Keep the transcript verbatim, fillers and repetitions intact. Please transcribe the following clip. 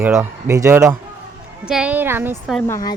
હેડો, બીજો હેડો. જય રામેશ્વર મહાદેવ.